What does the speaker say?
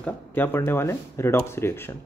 का क्या पढ़ने वाले हैं? Redox reaction.